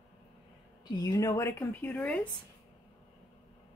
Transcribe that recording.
Do you know what a computer is?